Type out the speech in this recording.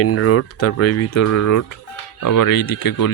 Main road, তারপরে ভিতরের road, আবার এইদিকে গলি।